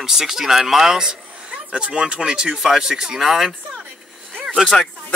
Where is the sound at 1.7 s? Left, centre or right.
Right; by 3.5 s centre.